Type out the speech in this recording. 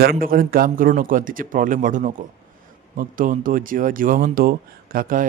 गरम डोक्याने काम करू नको आणि तिचे प्रॉब्लेम वाढू नको. मग तो म्हणतो, जीवा जीवा म्हणतो, काका.